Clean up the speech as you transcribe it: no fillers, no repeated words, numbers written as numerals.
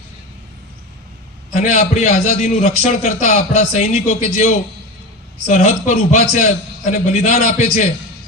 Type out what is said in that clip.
અને આપણી આઝાદીનું રક્ષણ કરતા આપણા સૈનિકો કે જેઓ સરહદ પર ઊભા છે અને બલિદાન આપે છે.